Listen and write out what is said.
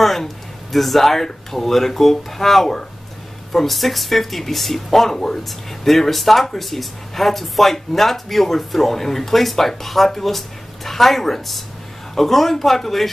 Desired political power. From 650 BC onwards, the aristocracies had to fight not to be overthrown and replaced by populist tyrants. A growing population